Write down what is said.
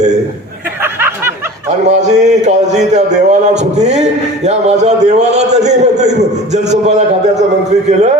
आणि माझी काळजी त्या देवालाच होती. या माझ्या देवाला त्यांनी मंत्री, जलसंपदा खात्याचं मंत्री केलं.